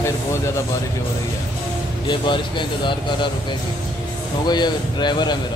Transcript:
फिर बहुत ज़्यादा बारिश हो रही है। ये बारिश का इंतज़ार कर रहा रुकेगी, क्योंकि ये ड्राइवर है मेरा।